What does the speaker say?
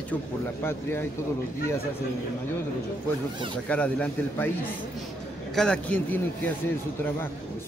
Hecho por la patria y todos los días hacen el mayor de los esfuerzos por sacar adelante el país. Cada quien tiene que hacer su trabajo.